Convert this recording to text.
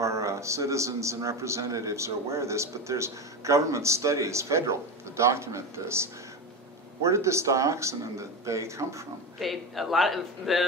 Our citizens and representatives are aware of this, but there's government studies, federal, that document this. Where did this dioxin in the bay come from? A lot of the